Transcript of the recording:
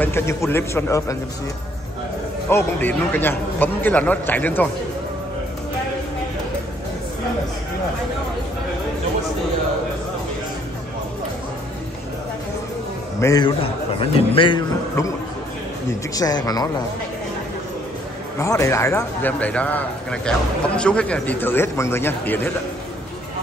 Can you put lips on up and you see it? Ô, bóng điện luôn cả nhà. Bấm cái là nó chạy lên thôi. Mê luôn à, và nó nhìn mê luôn đó. Đúng rồi. Nhìn chiếc xe mà nó là nó đẩy lại đó, đem đẩy đó, cái này kéo bấm xuống hết nha, điện tử hết mọi người nha, điện hết đó.